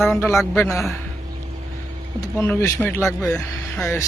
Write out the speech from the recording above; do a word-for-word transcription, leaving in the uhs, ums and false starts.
ঘন্টা লাগবে না, পনেরো বিশ মিনিট লাগবে হাইয়েস্ট।